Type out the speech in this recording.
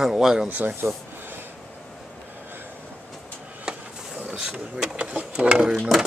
Have a light on this thing, so let's see if we can just pull out here now.